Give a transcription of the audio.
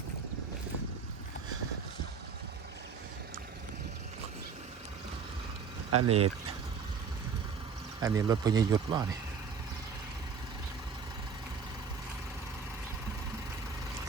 อันนี้รถพญยุทธบ่นี่